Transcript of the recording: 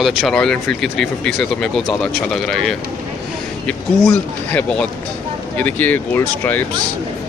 अच्छा royal Enfield की 350 से तो मेरे को ज़्यादा अच्छा लग रहा है ये। कूल है बहुत। ये देखिए गोल्ड स्ट्राइप्स।